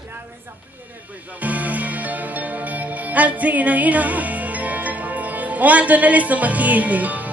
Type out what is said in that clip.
Altina, you know. I want to listen my kidney.